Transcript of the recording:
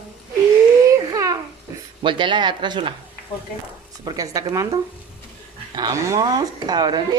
Hija. Voltea de atrás, Chula. ¿Por qué? ¿Sí, porque se está quemando? Vamos, cabrón.